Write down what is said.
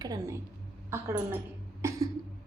ఇక్కడ ఉన్నాయి, అక్కడ ఉన్నాయి.